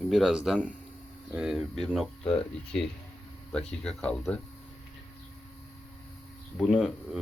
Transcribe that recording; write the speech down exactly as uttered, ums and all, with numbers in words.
Birazdan e, bir nokta iki dakika kaldı. Bunu.